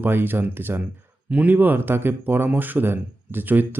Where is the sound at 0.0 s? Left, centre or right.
Right.